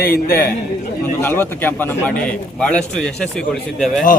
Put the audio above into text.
ಹಿಂದೆ ಒಂದು 40 ಕ್ಯಾಂಪನ್ನು ಮಾಡಿ ಬಹಳಷ್ಟು ಯಶಸ್ವಿಗೊಳಿಸಿದ್ದೇವೆ.